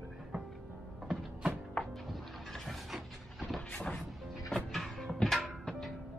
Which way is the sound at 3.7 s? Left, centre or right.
Centre.